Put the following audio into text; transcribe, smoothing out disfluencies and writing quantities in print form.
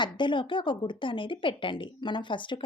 మధ్యలోకి ఒక గుర్తు అనేది పెట్టండి. మనం ఫస్ట్.